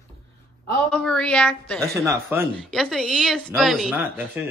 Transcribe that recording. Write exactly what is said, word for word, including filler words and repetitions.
Overreacting. That shit not funny. Yes, it is funny. No, it's not. That shit.